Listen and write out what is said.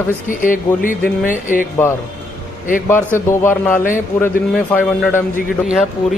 इसकी एक गोली दिन में एक बार, एक बार से दो बार ना लें। पूरे दिन में 500 mg की डोज है पूरी।